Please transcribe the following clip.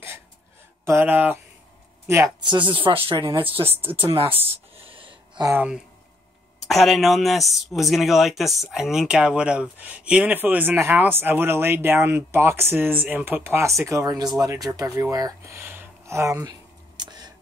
But yeah, so this is frustrating. It's a mess. Had I known this was going to go like this, I think I would have, even if it was in the house, I would have laid down boxes and put plastic over it and just let it drip everywhere.